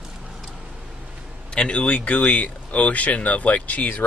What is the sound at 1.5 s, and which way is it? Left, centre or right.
Speech, left.